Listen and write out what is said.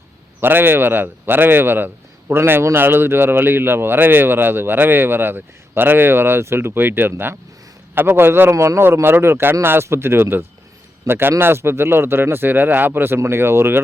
வரவே வராது, வரவே வராது. உடனே இவனு அழுதுகிட்டு வேறு வழி இல்லாமல் வரவே வராது, வரவே வராது, வரவே வராதுன்னு சொல்லிட்டு போயிட்டே இருந்தான். அப்போ கொஞ்சம் தூரம் போனால் ஒரு மறுபடியும் ஒரு கண் ஆஸ்பத்திரி வந்தது. இந்த கண் ஆஸ்பத்திரியில் ஒருத்தர் என்ன செய்கிறாரு, ஆப்ரேஷன் பண்ணிக்கிறார். ஒரு